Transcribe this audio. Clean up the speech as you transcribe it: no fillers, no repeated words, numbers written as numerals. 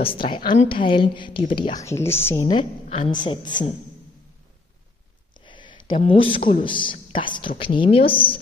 Aus drei Anteilen, die über die Achillessehne ansetzen. Der Musculus gastrocnemius.